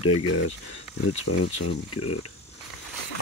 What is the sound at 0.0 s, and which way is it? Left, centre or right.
Speech, left.